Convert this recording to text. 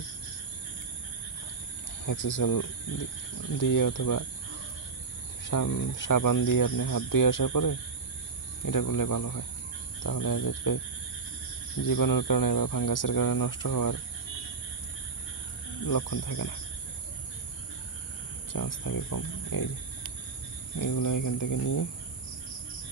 Hexisol দিয়ে অথবা সাবান দিয়ে আপনি হাত ধুয়ে আসার পরে এটা করলে ভালো হয়, তাহলে এদেরকে জীবাণুর কারণে বা ফাঙ্গাসের কারণে নষ্ট হওয়ার লক্ষণ থাকে না, চান্স থাকে কম। এই যে এগুলো এখান থেকে নিয়ে।